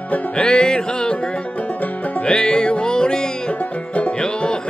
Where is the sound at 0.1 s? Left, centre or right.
Left.